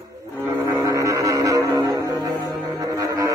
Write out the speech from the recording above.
(no speech)